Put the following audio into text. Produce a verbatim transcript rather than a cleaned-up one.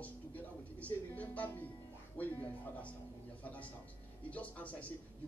Together with him. He said, "Remember me when you were in your father's house, in your father's house." He just answered, he said, "You